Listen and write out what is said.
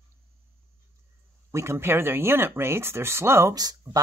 We compare their unit rates, their slopes,